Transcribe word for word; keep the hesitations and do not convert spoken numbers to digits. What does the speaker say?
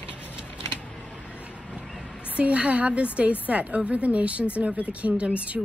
See, I have this day set over the nations and over the kingdoms to